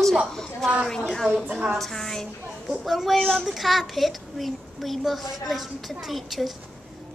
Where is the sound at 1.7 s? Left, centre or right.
Centre.